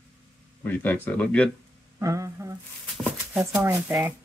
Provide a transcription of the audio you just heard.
What do you think? Does that look good? Uh-huh. That's the only thing.